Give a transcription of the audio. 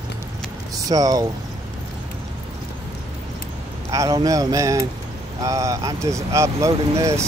So, I don't know, man. I'm just uploading this.